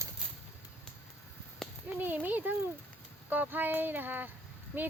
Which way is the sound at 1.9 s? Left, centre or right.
Right.